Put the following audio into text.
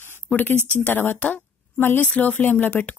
ఉడికించిన తర్వాత మళ్ళీ స్లో ఫ్లేమ్లో పెట్టుకుని.